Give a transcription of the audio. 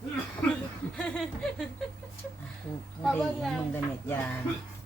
กูได้มึงได้เม็ดยา